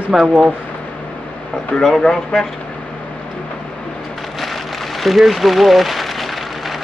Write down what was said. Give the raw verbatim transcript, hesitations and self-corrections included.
My wolf. Hast du down the ground smashed? So here's the wolf.